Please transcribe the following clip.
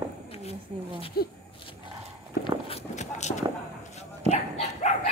Ano siwa.